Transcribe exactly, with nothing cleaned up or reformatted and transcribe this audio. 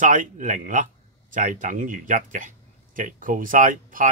零啦，就係等於一嘅。嘅 cos pi。